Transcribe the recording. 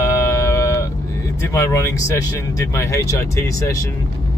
Did my running session, did my HIIT session.